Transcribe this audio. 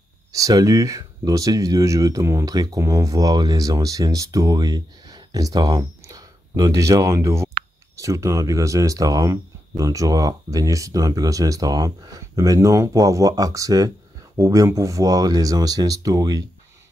Salut, dans cette vidéo, je vais te montrer comment voir les anciennes stories Instagram. Donc déjà, rendez-vous sur ton application Instagram. Donc tu vas venir sur ton application Instagram. Mais maintenant, pour avoir accès ou bien pour voir les anciennes stories.